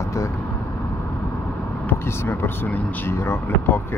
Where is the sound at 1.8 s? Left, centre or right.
Left.